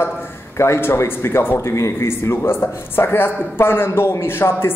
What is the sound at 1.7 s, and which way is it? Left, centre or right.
A man's voice, left.